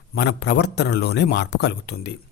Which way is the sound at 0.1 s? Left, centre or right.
Left.